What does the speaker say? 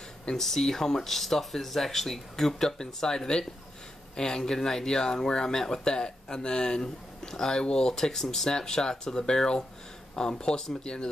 and see how much stuff is actually gooped up inside of it and get an idea on where I'm at with that. And then I will take some snapshots of the barrel, post them at the end of